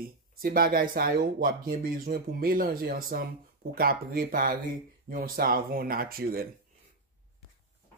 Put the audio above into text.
Se bagay sa yo w ap gen bezwen pou melanje ansanm pou ka prepare yon savon natirèl.